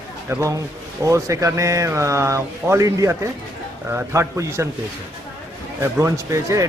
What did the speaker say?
এবং ও সেখানে অল ইন্ডিয়াতে থার্ড পজিশন পেয়েছে, ব্রোঞ্জ পেয়েছে।